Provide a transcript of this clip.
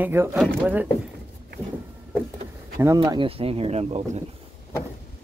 Can't go up with it. And I'm not going to stand here and unbolt it.